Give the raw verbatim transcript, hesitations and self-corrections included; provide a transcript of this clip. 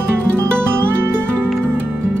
(no speech)